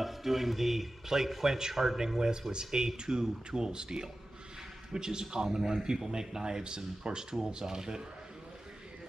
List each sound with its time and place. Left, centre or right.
0.0 s speech: centre; by 8.0 s right